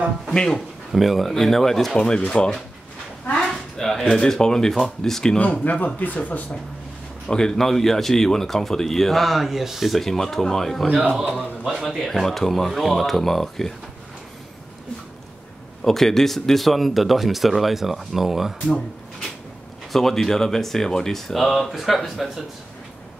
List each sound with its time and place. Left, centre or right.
0.3 s speech: centre
0.9 s speech: centre
2.0 s speech: centre
3.3 s speech: centre
5.4 s speech: left
7.2 s speech: centre
10.9 s speech: centre
15.8 s speech: centre
19.9 s speech: centre